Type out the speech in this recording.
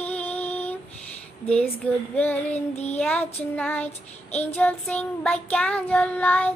There's goodwill in the air tonight. Angels sing by candlelight.